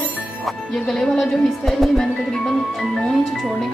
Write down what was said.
ये गले वाला जो हिस्सा है ये मैंने तकरीबन 9 इंच छोड़ने।